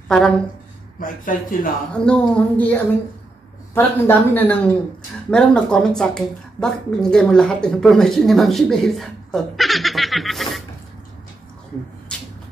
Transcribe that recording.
Parang Ma-excite sila. Ano, hindi, I mean, parang ang dami na ng, merong nag-comment sa akin, bakit binigay mo lahat ng information ni Ma'am Babe?